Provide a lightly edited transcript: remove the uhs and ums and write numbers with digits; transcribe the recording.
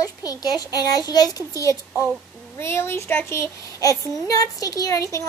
Pinkish, and as you guys can see, it's all really stretchy. It's not sticky or anything.